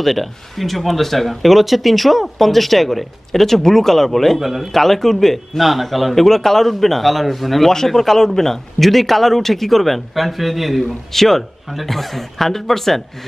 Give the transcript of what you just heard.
এটা 350 টাকা। এগুলো হচ্ছে 350 টাকা করে। এটা হচ্ছে ব্লু কালার বলে। কালার কি উঠবে? না না, কালার এগুলো কালার উঠবে না। কালার উঠবে না, ওয়াশের পর কালার উঠবে না। যদি কালার উঠে কি করবেন? প্যান্ট ফ্রি দিয়ে দিব। শিওর? 100%। 100%।